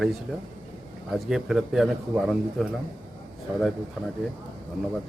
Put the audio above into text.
হারিয়েছিল, আজকে ফেরত পেয়ে আমি খুব আনন্দিত হলাম। সদাইপুর থানাকে ধন্যবাদ।